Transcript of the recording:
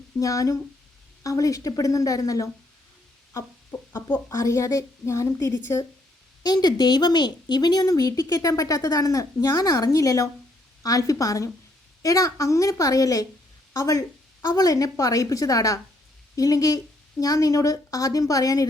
ഞാനും അവളെ ഇഷ്ടപ്പെടുന്നുണ്ടായിരുന്നല്ലോ. അപ്പോൾ അറിയാതെ ഞാനും തിരിച്ച്. എന്റെ ദൈവമേ, ഇവനെയൊന്നും വീട്ടിൽ കയറ്റാൻ പറ്റാത്തതാണെന്ന് ഞാൻ അറിഞ്ഞില്ലല്ലോ, ആൽഫി പറഞ്ഞു. എടാ അങ്ങനെ പറയല്ലേ, അവൾ എന്നെ പറയിപ്പിച്ചതാടാ. ഇല്ലെങ്കിൽ ഞാൻ നിന്നോട് ആദ്യം പറയാനിരുന്നു.